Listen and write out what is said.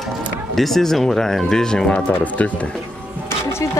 This isn't what I envisioned when I thought of thrifting. What you